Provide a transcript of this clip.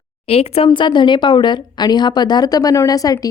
1 चमचा धणे पावडर आणि हा पदार्थ बनवण्यासाठी.